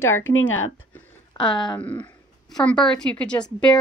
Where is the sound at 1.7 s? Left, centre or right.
Centre.